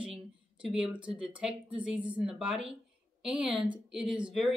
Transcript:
To be able to detect diseases in the body, and it is very